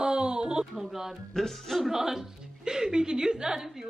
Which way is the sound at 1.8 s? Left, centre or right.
Centre.